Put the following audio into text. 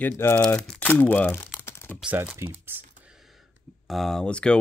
Get too upset, peeps. Let's go